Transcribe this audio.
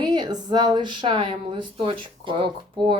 Ми залишаємо листочок по